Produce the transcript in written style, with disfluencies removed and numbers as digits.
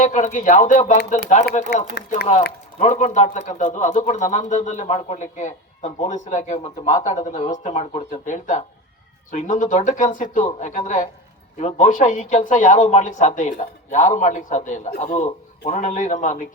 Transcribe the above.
ಕಾರಣಕ್ಕೆ ಯಾವುದೇ ಭಾಗದಲ್ಲಿ ದಾಟಬೇಕು, CC camera ನೋಡ್ಕೊಂಡು ದಾಟ್ತಕ್ಕಂಥದ್ದು, ಅದು ಕೂಡ ನನ್ನ ಹಂತದಲ್ಲೇ ಮಾಡ್ಕೊಡ್ಲಿಕ್ಕೆ ನನ್ನ ಪೊಲೀಸ್ ಇಲಾಖೆ ಮತ್ತೆ ಮಾತಾಡೋದನ್ನ ವ್ಯವಸ್ಥೆ ಮಾಡ್ಕೊಡ್ತೀನಿ ಅಂತ ಹೇಳ್ತಾ. ಸೊ ಇನ್ನೊಂದು ದೊಡ್ಡ ಕನಸಿತ್ತು, ಯಾಕಂದ್ರೆ ಇವತ್ತು ಬಹುಶಃ ಈ ಕೆಲಸ ಯಾರು ಮಾಡ್ಲಿಕ್ಕೆ ಸಾಧ್ಯ ಇಲ್ಲ, ಯಾರು ಮಾಡ್ಲಿಕ್ಕೆ ಸಾಧ್ಯ ಇಲ್ಲ. ಅದು ಒಂದರಲ್ಲಿ ನಮ್ಮ.